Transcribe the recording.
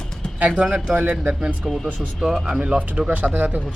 এক ধরনের toilet, that means কবুতর সুস্থ। আমি লফটে ঢোকার সাথে সাথে।